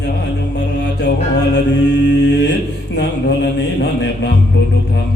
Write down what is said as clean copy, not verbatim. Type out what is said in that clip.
ญายมราชเจ้าหรดี นางธรณีนอนแนบลำทุกธรรม